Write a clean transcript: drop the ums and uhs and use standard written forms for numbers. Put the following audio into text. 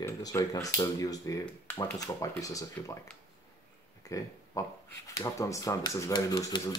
Okay, this way you can still use the microscope eyepieces if you'd like. Okay, but you have to understand this is very loose. This